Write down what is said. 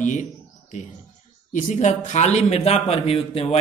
ये उगते हैं। इसी के साथ खाली मृदा पर भी उगते हैं।